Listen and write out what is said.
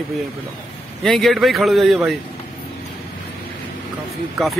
यहीं पे लाओ, यहीं गेट पे ही खड़े हो जाइए भाई। काफी।